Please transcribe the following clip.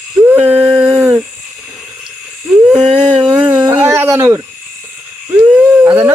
এই আজানুর, আজানুর।